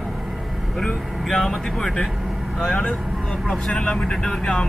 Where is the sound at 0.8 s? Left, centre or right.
Centre.